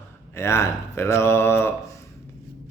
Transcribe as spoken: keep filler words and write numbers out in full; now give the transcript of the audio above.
Ayan. Pero